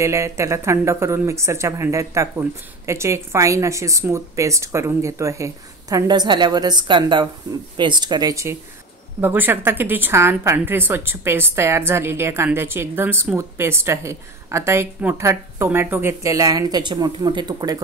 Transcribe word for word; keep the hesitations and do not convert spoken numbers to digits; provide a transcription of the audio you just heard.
आहे, त्याला थंड करून मिक्सरच्या भांड्यात टाकून त्याची एक फाईन अशी स्मूथ पेस्ट करून घेतो आहे. थंड झाल्यावरच कांदा पेस्ट करायची. बघू शकता किती छान पांढरी स्वच्छ पेस्ट तयार झालेली आहे कांद्याची, एकदम स्मूथ पेस्ट आहे. आता एक मोठा टोमॅटो घेतलेला आहे आणि त्याचे मोठे मोठे तुकडे.